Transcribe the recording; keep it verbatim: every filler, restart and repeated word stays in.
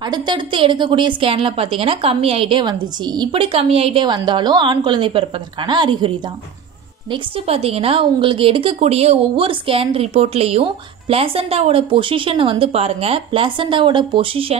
அடுத்தடுத்து எடுக்கக்கூடிய ஸ்கேனில் பார்த்தீங்கன்னா கம்மி ஆகிட்டே வந்துச்சு. இப்படி கம்மியாயிட்டே வந்தாலும் ஆண் குழந்தை பிறப்பதற்கான அறிகுறி தான். நெக்ஸ்ட்டு பார்த்தீங்கன்னா உங்களுக்கு எடுக்கக்கூடிய ஒவ்வொரு ஸ்கேன் ரிப்போர்ட்லேயும் பிளாசண்டாவோட பொசிஷனை வந்து பாருங்கள். பிளாசண்டாவோட பொசிஷன்.